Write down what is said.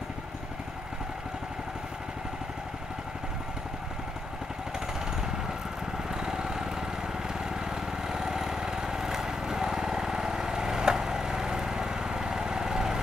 (no speech)